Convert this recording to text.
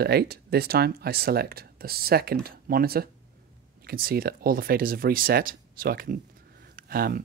8. This time I select the second monitor. You can see that all the faders have reset, so I can